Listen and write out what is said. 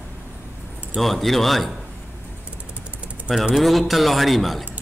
No, aquí no hay. Bueno, a mí me gustan los animales.